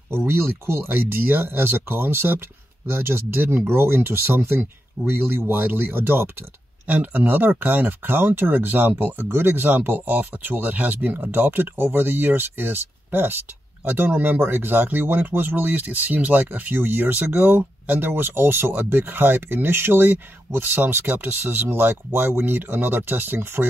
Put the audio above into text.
A really cool idea as a concept that just didn't grow into something really widely adopted. And another kind of counterexample, a good example of a tool that has been adopted over the years is Pest. I don't remember exactly when it was released. It seems like a few years ago. And there was also a big hype initially with some skepticism, like why we need another testing framework.